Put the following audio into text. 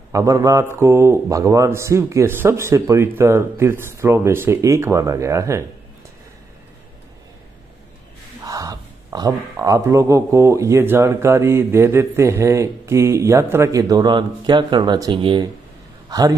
अमरनाथ को भगवान शिव के सबसे पवित्र तीर्थ स्थलों में से एक माना गया है। हम आप लोगों को ये जानकारी दे देते हैं कि यात्रा के दौरान क्या करना चाहिए। हर।